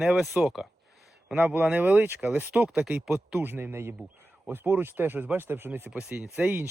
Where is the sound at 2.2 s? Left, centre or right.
Right.